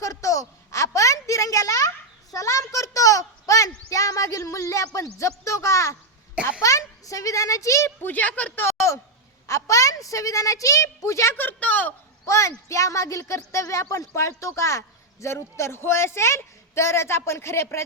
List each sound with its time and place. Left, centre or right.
0.0 s a sound: left
6.6 s a child's voice: left
8.0 s a woman's voice: left
8.5 s a sound: left
9.5 s a woman's voice: left
11.0 s speech: left
11.3 s a woman's voice: left
12.2 s speech: left
14.2 s a man's voice: left